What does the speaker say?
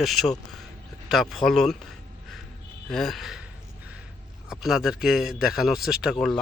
একটা ফলন, হ্যাঁ, আপনাদেরকে দেখানোর চেষ্টা করলাম।